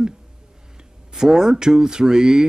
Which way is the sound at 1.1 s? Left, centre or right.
Centre.